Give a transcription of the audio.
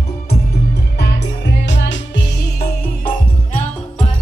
Tak rewangi.